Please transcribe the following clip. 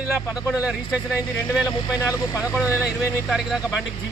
11 నెల రిజిస్ట్రేషన్ అయింది. 2034 11 నెల 28 తారీఖు దాకా బండికి.